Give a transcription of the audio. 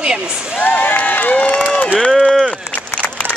Williams. Yeah.